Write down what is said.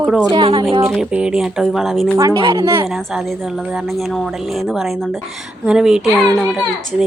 കൂടെ ഓടുമ്പോൾ എനിക്ക് ഭയങ്കര പേടിയാട്ടോ, ഈ വളവിൽ നിന്ന് വണ്ടി വരാൻ സാധ്യതയുള്ളത് കാരണം ഞാൻ ഓടല്ലേ എന്ന് പറയുന്നുണ്ട്. അങ്ങനെ വീട്ടിൽ വന്ന് നമ്മുടെ റിച്ച്.